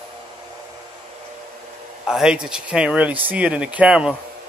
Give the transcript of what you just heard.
I hate that you can't really see it in the camera.